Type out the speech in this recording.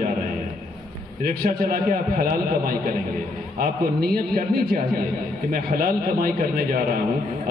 जा रहे हैं। रिक्शा चला के आप हलाल कमाई करेंगे। आपको नीयत करनी चाहिए कि मैं हलाल कमाई करने जा रहा हूँ।